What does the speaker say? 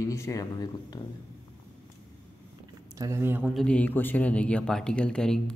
জিনিসটা এরকমভাবে করতে হবে। তাহলে আমি এখন যদি এই কোশ্চেনে দেখি, পার্টিকেল ক্যারিং।